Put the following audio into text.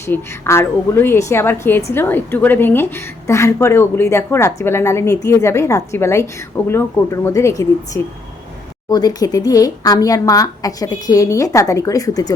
আর ওগুলোই এসে আবার খেয়েছিল একটু করে ভেঙে, তারপরে ওগুলোই দেখো রাত্রিবেলা নালে নেতিয়ে যাবে, রাত্রিবেলায় ওগুলো কৌটোর মধ্যে রেখে দিচ্ছি। ওদের খেতে দিয়ে আমি আর মা একসাথে খেয়ে নিয়ে তাড়াতাড়ি করে শুতে চলে।